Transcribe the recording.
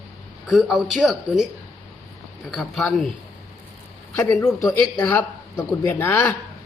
คือเอาเชือกตัวนี้ นะครับพัน ให้เป็นรูปตัว X นะครับตะกรุดเบียดนะ